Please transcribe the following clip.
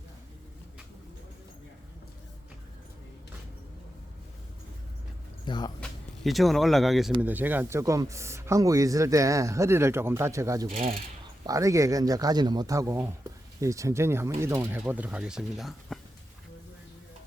자, 2층으로 올라가겠습니다. 제가 조금 한국에 있을 때 허리를 조금 다쳐 가지고 빠르게 이제 가지는 못하고 천천히 한번 이동을 해 보도록 하겠습니다.